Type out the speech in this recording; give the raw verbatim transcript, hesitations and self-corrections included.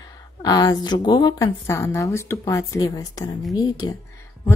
А с другого конца она выступает с левой стороны, видите? Вот.